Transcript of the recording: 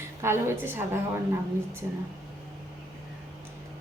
কালো হয়েছে, সাদা হওয়ার নাম নিচ্ছে না।